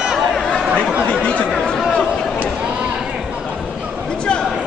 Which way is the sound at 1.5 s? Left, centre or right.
Centre.